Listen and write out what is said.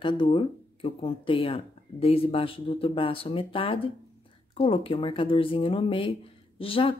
Marcador, que eu contei desde baixo do outro braço a metade, coloquei o marcadorzinho no meio, já.